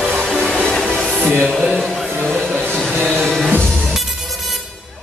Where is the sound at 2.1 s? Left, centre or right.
Centre.